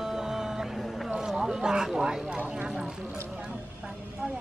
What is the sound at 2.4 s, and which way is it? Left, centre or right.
Clip-clop, right.